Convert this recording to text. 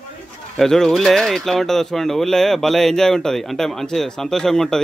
ఇక చూడు ఊళ్ళే ఇట్లా ఉంటుందో చూడండి, ఊళ్ళే భలే ఎంజాయ్ ఉంటుంది, అంటే మంచి సంతోషంగా ఉంటుంది.